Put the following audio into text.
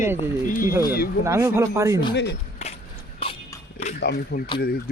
কীভাবে আমিও ভালো পারি না। দামি ফোন কিনে দেখি।